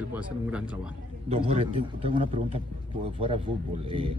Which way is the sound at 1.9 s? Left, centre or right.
Centre.